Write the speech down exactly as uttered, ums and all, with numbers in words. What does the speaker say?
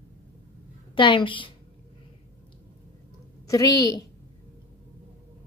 Times three.